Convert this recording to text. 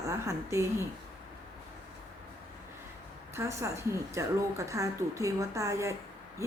Arahantehi. Dasahi ca lokadhātūhi devatā